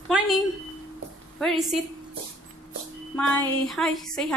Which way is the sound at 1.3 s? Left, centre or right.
Centre.